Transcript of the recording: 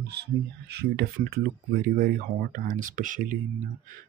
So yeah, she definitely look very very hot, and especially in